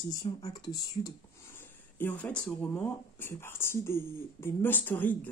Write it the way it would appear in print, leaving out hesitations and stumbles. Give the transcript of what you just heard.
Édition Actes Sud. Et en fait, ce roman fait partie des must-read.